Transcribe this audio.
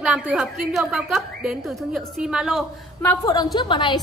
Làm từ hợp kim nhôm cao cấp đến từ thương hiệu Shimano. Mà phụ đằng trước bản này.